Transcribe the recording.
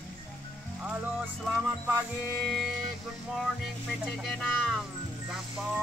Halo, selamat pagi. Good morning PCG 6. Gaspol.